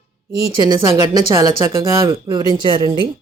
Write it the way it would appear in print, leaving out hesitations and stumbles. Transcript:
ఈ చిన్న సంఘటన చాలా చక్కగా వివరించారండి.